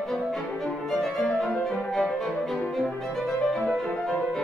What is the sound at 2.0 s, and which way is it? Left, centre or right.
Music, centre.